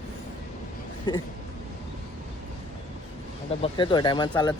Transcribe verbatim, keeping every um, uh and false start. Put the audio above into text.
आता बघते तो टायमान चालत.